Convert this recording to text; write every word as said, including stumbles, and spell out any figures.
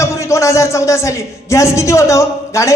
पूर्वी दोन हजार चौदा साली गॅस किती होता हो? गाड्या.